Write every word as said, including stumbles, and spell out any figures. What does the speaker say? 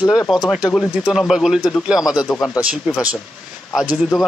প্রথম একটা গলি, দ্বিতীয় নম্বর গলিতে ঢুকলে আমাদের দোকানটা শিল্পী ফ্যাশন। আর যদি দোকান।